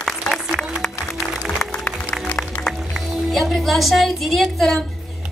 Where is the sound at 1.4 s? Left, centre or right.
Centre.